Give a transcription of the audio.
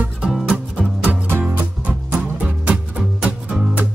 (no speech)